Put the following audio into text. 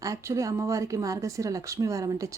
Actually అమ్మవారికి మార్గశిర లక్ష్మీవారం అంటే.